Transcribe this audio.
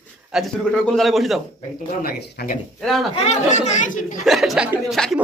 আচ্ছা, শুরু করে, সবাই কলকাতায় বসে যাও। না না, সাকিব।